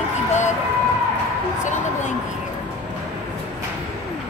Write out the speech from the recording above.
Bud. Sit on the blankie here.